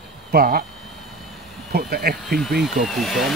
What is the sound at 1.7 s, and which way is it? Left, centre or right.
Speech, right.